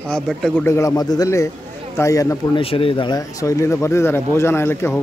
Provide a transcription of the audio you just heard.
ಆ ಬೆಟ್ಟ ಗುಡ್ಡಗಳ ಮಧ್ಯದಲ್ಲಿ ತಾಯಿ ಅನ್ನಪೂರ್ಣೇಶ್ವರಿ ಇದ್ದಾಳೆ. ಸೊ ಇಲ್ಲಿಂದ ಬರೆದಿದ್ದಾರೆ ಭೋಜನಾಲಯಕ್ಕೆ.